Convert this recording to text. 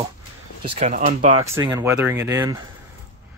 Just kind of unboxing and weathering it in.